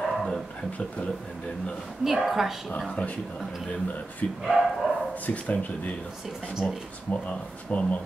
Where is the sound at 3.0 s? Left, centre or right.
Left.